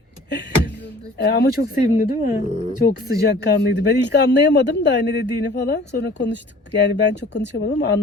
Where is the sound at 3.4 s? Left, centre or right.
Left.